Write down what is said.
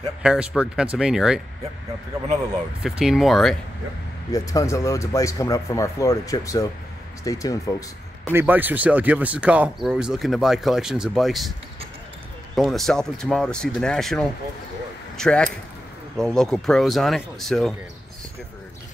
Yep. Harrisburg, Pennsylvania, right? Yep, gonna pick up another load. 15 more, right? Yep. We got tons of loads of bikes coming up from our Florida trip, so stay tuned, folks. How many bikes for sale? Give us a call. We're always looking to buy collections of bikes. Going to Southwick tomorrow to see the national track. Little local pros on it, so.